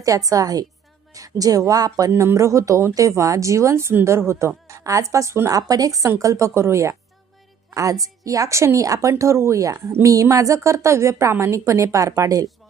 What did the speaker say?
त्याचं आहे. जेव्हा आपण नम्र होतो तेव्हा जीवन सुंदर होतं. आजपासून आपण एक संकल्प करूया. आज या क्षणी आपण ठरवूया, मी माझं कर्तव्य प्रामाणिकपणे पार पाडेल.